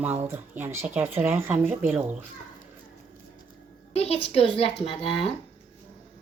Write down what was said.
Olmalıdır. Yəni şəkər çörəyin xəmiri belə olur. Heç gözlətmədən.